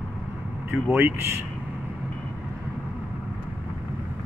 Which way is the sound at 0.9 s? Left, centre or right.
Right.